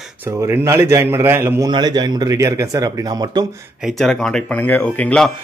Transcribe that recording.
So 2 நாளே join பண்ணுறேன், இல்லை 3 நாளே ஜாயின் பண்ணுறேன், ரெடியாக இருக்கேன் சார் அப்படின்னா மட்டும் ஹெச்ஆரை காண்டாக்ட் பண்ணுங்கள், ஓகேங்களா?